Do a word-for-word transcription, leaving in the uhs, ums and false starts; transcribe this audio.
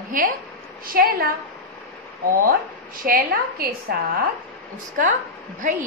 है? शैला। और शैला के साथ उसका भैया।